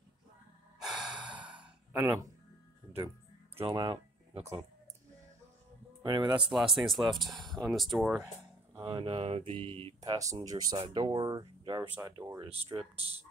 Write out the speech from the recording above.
I don't know. Do drill them out? No clue. Anyway, that's the last thing that's left on this door. On the passenger side door, driver's side door is stripped.